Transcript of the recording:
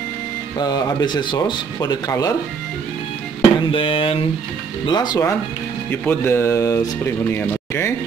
ABC sauce for the color, and then the last one, you put the spring onion. Okay.